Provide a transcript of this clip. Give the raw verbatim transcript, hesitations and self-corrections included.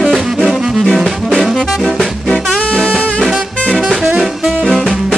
(no speech)